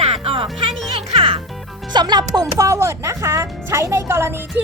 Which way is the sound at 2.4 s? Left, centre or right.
Right.